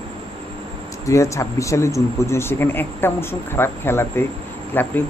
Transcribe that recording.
2026 সালের জুন পর্যন্ত। সেখানে একটা মৌসুম খারাপ খেলাতে ক্লাবটিকে।